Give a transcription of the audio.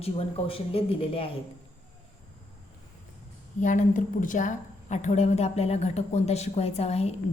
जीवन कौशल्य दिलेले आहेत. यानंतर पुढच्या आठवड्यामध्ये आपल्याला घटक कोणता शिकवायचा आहे?